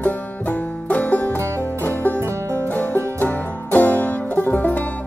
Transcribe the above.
(no speech)